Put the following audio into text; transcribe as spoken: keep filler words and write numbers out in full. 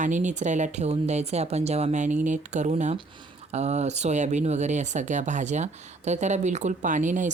पाणी निचरायला ठेवून द्यायचं आहे. आपण जेव्हा मॅरिनेट करू ना सोयाबीन वगैरे या सगळ्या भाज्या, तर त्याला बिलकुल पाणी नाही.